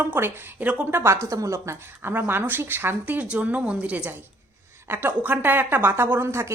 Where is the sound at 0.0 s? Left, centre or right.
Right.